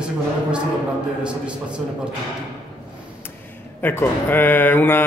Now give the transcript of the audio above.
Secondo me questa è una grande soddisfazione per tutti. Ecco, è una